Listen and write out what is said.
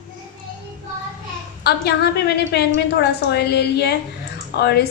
अब यहाँ पे मैंने पैन में थोड़ा सा ऑयल ले लिया है और।